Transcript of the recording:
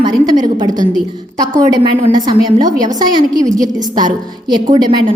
మరింత మెరుగుపడుతుంది. తక్కువ డిమాండ్ ఉన్న సమయంలో వ్యవసాయానికి విద్యుత్ ఇస్తారు. ఎక్కువ డిమాండ్.